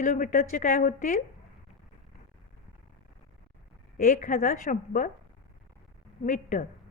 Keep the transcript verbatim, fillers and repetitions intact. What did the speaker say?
किलोमीटरचे काय होतील? एक हजार शंभर मीटर.